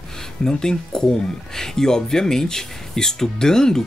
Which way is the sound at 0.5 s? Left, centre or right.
Centre.